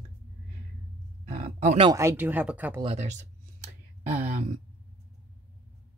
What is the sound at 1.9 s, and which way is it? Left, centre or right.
Speech, centre.